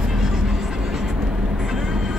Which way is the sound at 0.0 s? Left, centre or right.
Centre.